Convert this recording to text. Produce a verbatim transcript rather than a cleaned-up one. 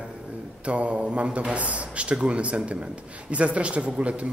To mam do Was szczególny sentyment. I zazdroszczę w ogóle tym.